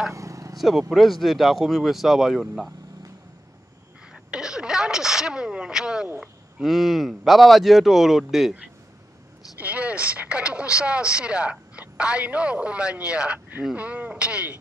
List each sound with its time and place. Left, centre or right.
0.1 s vehicle: right
0.6 s speech: centre
4.1 s a sound: centre
6.6 s speech: centre
9.6 s speech: centre